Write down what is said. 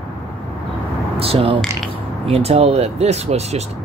So you can tell that this was just